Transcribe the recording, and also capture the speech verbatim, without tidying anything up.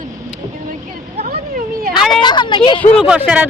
আরে কি শুরু করছে এরা?